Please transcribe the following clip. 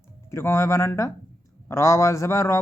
কীরকম হবে বানানটা? র বা জবর র।